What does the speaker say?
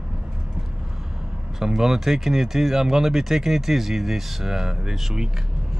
So I'm gonna be taking it easy this week.